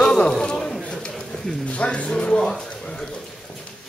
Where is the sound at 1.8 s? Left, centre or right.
Left.